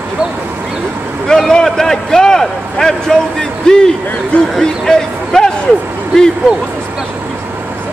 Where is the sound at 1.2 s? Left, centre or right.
Centre.